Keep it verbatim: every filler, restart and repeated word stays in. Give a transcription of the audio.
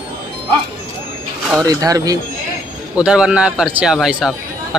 और इधर भी उधर बनना है पर्चा भाई साहब।